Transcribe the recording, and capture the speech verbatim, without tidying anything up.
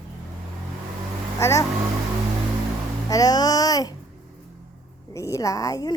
ไปแล้ว ไปเลย ลีลาอยู่.